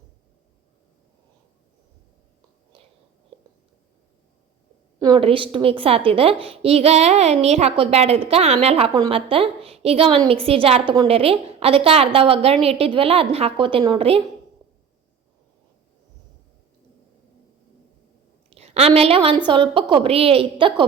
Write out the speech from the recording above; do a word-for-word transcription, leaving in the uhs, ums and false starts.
ನೋಡ್ರಿ, ಇಷ್ಟು ಮಿಕ್ಸ್ ಆತಿದೆ. ಈಗ ನೀರು ಹಾಕೋದು ಬ್ಯಾಡ ಇದಕ್ಕೆ, ಆಮೇಲೆ ಹಾಕೊಂಡು ಮತ್ತೆ. ಈಗ ಒಂದು ಮಿಕ್ಸಿ ಜಾರ್ ತೊಗೊಂಡೆ ರೀ, ಅದಕ್ಕೆ ಅರ್ಧ ಒಗ್ಗರಣೆ ಇಟ್ಟಿದ್ವಲ್ಲ ಅದನ್ನ ಹಾಕೋತೇನೆ ನೋಡ್ರಿ. ಆಮೇಲೆ ಒಂದು ಸ್ವಲ್ಪ ಕೊಬ್ಬರಿ ಇತ್ತು.